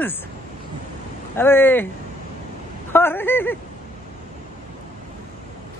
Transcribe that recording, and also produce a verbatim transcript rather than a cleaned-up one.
अरे अरे।